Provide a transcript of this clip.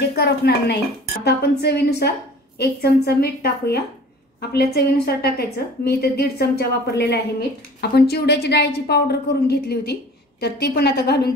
करपणार नाही. आता आपण चवीनुसार 1 चमचा मीठ टाकूया. आपल्या चवीनुसार टाकायचं. मी इथे 1.5 चमचा वापरलेला आहे मीठ. आपण चिवड्याची डाळीची पावडर करून घेतली होती, तर ती पण आता घालून.